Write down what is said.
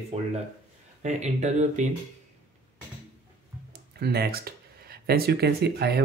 Folder and enter your pin. Next, friends, you can see I have